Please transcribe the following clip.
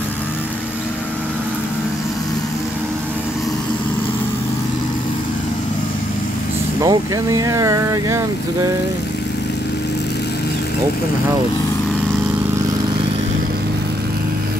Smoke in the air again today. Open house.